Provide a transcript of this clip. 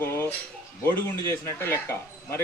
బోడిగుండు చేసినట్టే లెక్క. మరి.